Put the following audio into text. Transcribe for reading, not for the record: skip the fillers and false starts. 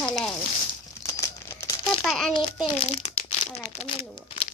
Thailand ต่อไปอันนี้เป็น อะไรก็ไม่รู้